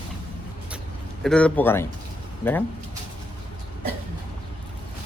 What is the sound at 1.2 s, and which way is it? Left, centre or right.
Speech, centre.